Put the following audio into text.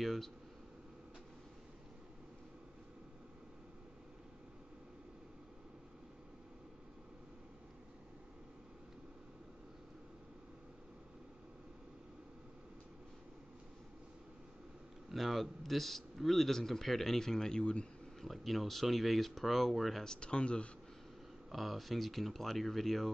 Now, this really doesn't compare to anything that you would, like, you know, Sony Vegas Pro, where it has tons of things you can apply to your video.